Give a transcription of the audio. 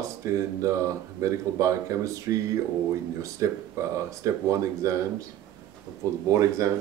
In medical biochemistry or in your step one exams for the board exam.